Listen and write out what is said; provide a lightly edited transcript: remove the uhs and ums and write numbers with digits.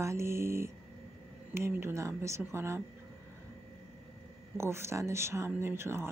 ولی نمی‌دونم، حس می‌کنم گفتنش هم نمی‌تونه.